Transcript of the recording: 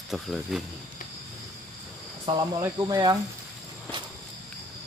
Astagfirullahaladzim. Assalamualaikum, Eyang.